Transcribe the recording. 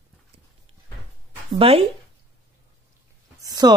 By salt.